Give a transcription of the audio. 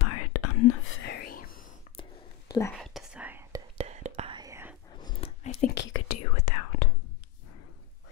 Part on the very left side that I think you could do without.